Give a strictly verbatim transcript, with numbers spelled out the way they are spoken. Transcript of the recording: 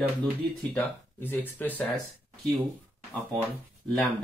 W d theta is expressed as Q upon lambda.